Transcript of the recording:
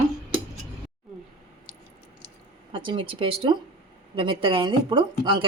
పచ్చిమిర్చి పేస్టు ఇలా మెత్తగా అయింది. ఇప్పుడు వంకాయ.